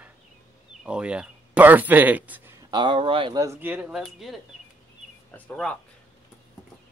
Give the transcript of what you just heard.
Oh yeah, perfect. All right, let's get it, let's get it. That's the rock.